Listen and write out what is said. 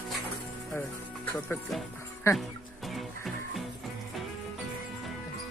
Evet, köpek de.